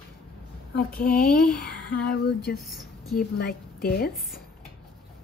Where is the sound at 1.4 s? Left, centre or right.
Centre.